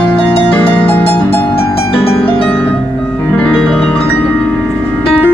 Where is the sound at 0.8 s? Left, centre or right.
Left.